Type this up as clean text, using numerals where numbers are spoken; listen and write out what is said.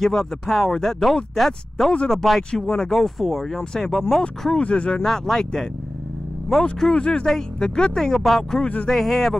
Give up the power. Those are the bikes you want to go for, you know what I'm saying? But most cruisers are not like that. Most cruisers, the good thing about cruisers, they have a